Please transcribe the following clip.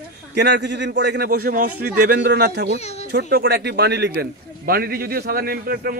কেনার কিছুদিন পরে এখানে বসে মহর্ষি দেবেন্দ্রনাথ ঠাকুর ছোট্ট করে একটি বাণী লিখলেন। বাণীটি যদিও সাদা নেম প্লেটের।